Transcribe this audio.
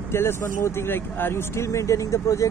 Tell us one more thing, like, are you still maintaining the project?